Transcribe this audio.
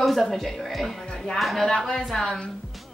It was definitely January. Oh my god, yeah. No, that was.